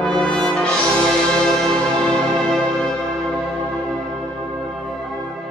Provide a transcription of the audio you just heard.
(no speech)